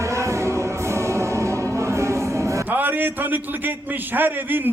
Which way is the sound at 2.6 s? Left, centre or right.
Right.